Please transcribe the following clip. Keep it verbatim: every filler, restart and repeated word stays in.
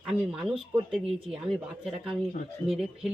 আমি মানুষ করতে দিয়েছি, আমি বাচ্চাটাকে আমি মেরে ফেলি।